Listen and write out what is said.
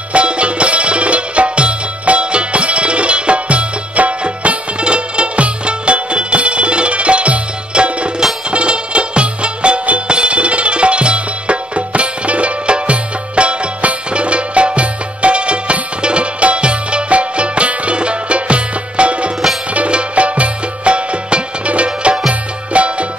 (no speech)